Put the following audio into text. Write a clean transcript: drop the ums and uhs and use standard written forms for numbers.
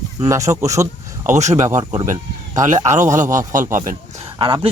নাশক ওষুধ অবশ্যই ব্যবহার করবেন, তাহলে আরও ভালো ফল পাবেন। আর আপনি